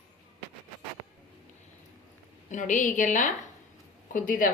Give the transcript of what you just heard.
ನೋಡಿ, ಈಗೆಲ್ಲ ಕುದ್ದಿದಾವೆ.